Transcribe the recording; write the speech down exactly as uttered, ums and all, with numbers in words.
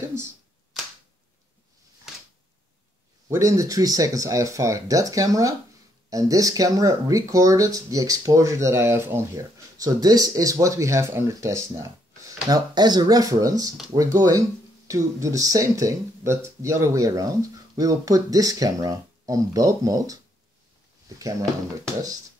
Within the three seconds I have fired that camera, and this camera recorded the exposure that I have on here. So this is what we have under test now. Now, as a reference, we're going to do the same thing, but the other way around. We will put this camera on bulb mode, the camera under test.